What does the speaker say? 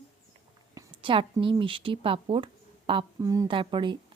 চাটনি, মিষ্টি, পাঁপড়, তারপরে।